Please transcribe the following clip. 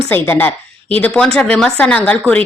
செய்தனர். இதுபோன்ற விமர்சனங்கள் குறித்து.